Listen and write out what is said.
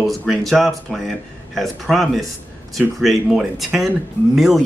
Green Jobs Plan has promised to create more than 10 million.